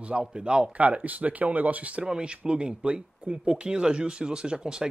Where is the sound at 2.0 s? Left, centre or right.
Right.